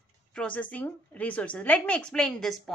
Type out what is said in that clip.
Processing resources. Let me explain this point.